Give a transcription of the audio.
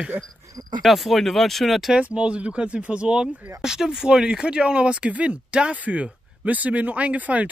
Ja, Freunde, war ein schöner Test. Mausi, du kannst ihn versorgen. Ja. Stimmt, Freunde, ihr könnt ja auch noch was gewinnen. Dafür müsst ihr mir nur einen Gefallen